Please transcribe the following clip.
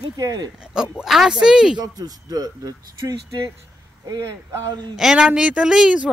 Look at it. Oh, I see. Pick up the tree sticks and all these. And I need the leaves.